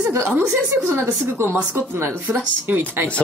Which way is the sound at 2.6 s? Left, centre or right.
Right.